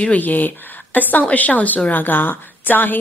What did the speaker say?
တွေရဲ့အစောင့်အရှောက်ဆိုတာကကြာဟိန်း။